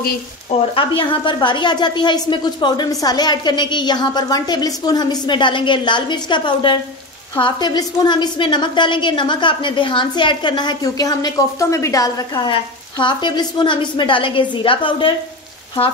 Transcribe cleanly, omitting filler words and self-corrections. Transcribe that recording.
और अब यहाँ पर बारी आ जाती है इसमें कुछ पाउडर मसाले ऐड करने की। यहाँ पर 1 टेबलस्पून हम इसमें डालेंगे लाल मिर्च का powder, half tablespoon हम इसमें नमक डालेंगे। नमक आपने ध्यान से ऐड करना है क्योंकि हमने कोफ्तों में भी डाल रखा है। Half table spoon हम इसमें डालेंगे जीरा पाउडर, हाफ।